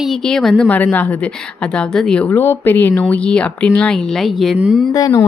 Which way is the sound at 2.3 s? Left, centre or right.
Left.